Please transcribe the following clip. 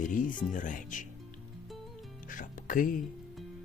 Різні речі. Шапки.